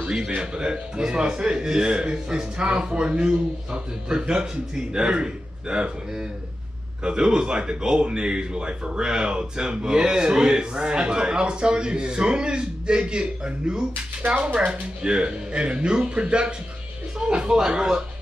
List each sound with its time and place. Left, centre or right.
0.4 s speech: right
14.2 s speech: right